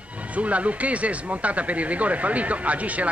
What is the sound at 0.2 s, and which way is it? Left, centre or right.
A man's voice, right.